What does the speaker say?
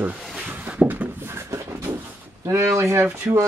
Then I only have two